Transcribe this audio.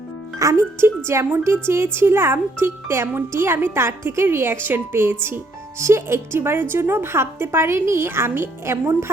আমি ঠিক যেমনটি চেয়েছিলাম ঠিক তেমনটি আমি তার থেকে রিয়াকশন পেয়েছি। সে একটিবারের জন্য ভাবতে পারেনি আমি এমন।